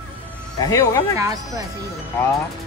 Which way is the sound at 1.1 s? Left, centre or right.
Centre.